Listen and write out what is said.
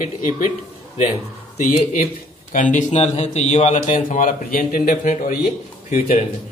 If it rains, तो ये if conditional है, तो ये वाला टेंस हमारा प्रेजेंट इंडेफिनिट और ये फ्यूचर इंडेफिनिट।